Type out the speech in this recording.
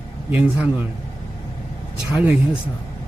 영상을 촬영해서.